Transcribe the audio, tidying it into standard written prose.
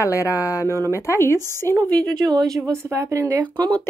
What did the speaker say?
Galera, meu nome é Thaís e no vídeo de hoje você vai aprender como ter